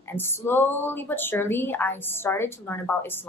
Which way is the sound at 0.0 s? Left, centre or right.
Centre.